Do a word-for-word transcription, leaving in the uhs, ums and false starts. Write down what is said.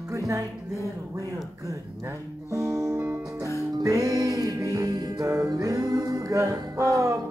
Good night, little whale, good night. Baby beluga, oh.